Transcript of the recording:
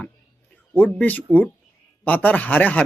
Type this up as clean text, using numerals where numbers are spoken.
উট বিষ উট পাতার হাড়ে হাড়ে।